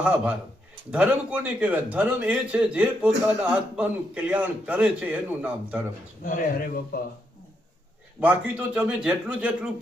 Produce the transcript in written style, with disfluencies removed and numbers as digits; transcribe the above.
મહાભારત. ધર્મ કોને કહેવાય? ધર્મ એ છે જે પોતાના આત્માનું કલ્યાણ કરે છે, એનું નામ ધર્મ છે. અરે અરે બાપા. બાકી તો તમે જેટલું જેટલું